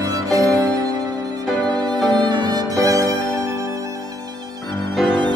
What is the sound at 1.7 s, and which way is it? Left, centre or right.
Music, right.